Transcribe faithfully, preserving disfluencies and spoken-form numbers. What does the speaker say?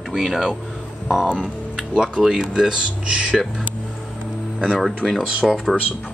Arduino. Um, luckily, this chip and the Arduino software support.